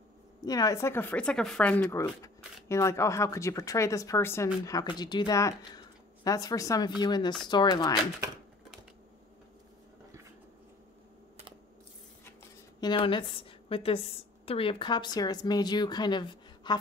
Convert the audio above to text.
You know, it's like a friend group. You know, like, oh, how could you portray this person? How could you do that? That's for some of you in this storyline. You know, and it's with this Three of Cups here, it's made you kind of have